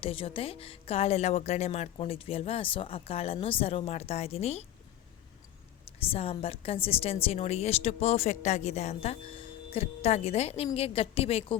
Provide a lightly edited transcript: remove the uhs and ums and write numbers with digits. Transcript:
ಜೊತೆ ಕಾಳೆಲ್ಲ ಒಗ್ಗರಣೆ ಮಾಡ್ಕೊಂಡಿದ್ವಿ ಅಲ್ವಾ, ಸೊ ಆ ಕಾಳನ್ನು ಸರ್ವ್ ಮಾಡ್ತಾಯಿದ್ದೀನಿ. ಸಾಂಬಾರು ಕನ್ಸಿಸ್ಟೆನ್ಸಿ ನೋಡಿ ಎಷ್ಟು ಪರ್ಫೆಕ್ಟಾಗಿದೆ ಅಂತ, ಕರೆಕ್ಟಾಗಿದೆ. ನಿಮಗೆ ಗಟ್ಟಿ ಬೇಕು.